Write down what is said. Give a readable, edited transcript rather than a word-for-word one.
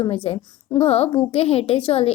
জমে যায়। ঘ, বুকে হেঁটে চলে।